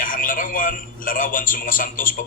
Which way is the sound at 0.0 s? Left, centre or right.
Left.